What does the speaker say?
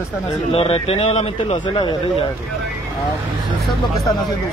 Están haciendo? Los retenes solamente lo hace la guerrilla. Eso. Ah, pues eso es lo que están haciendo.